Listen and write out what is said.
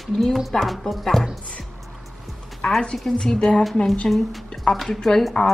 New Pamper Pants. As you can see, they have mentioned up to 12 hours.